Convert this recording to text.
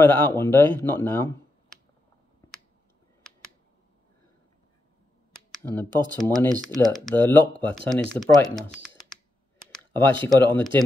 Try that out one day, not now. And the bottom one is, look, the lock button is the brightness. I've actually got it on the dim.